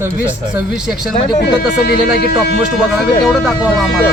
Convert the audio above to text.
26 section मध्ये कुठं तसं लिहिलेलं आहे की टॉपमोस्ट वगळावे, तेवढं दाखवावं आम्हाला.